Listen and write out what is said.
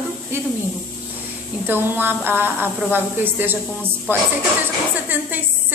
E domingo. Então, a provável que eu esteja com... Pode ser que eu esteja com 76.